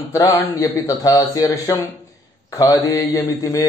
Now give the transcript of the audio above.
మంత్రాణ్యపి తథాశీర్షం ఖాదేయమితి మే.